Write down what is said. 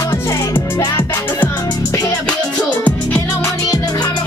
Check, buy back or something, pay a bill too. Ain't no money in the car.